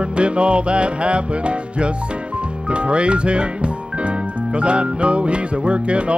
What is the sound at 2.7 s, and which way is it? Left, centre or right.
Speech, right.